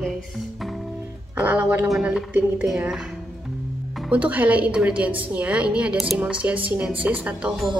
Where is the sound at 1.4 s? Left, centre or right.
Centre.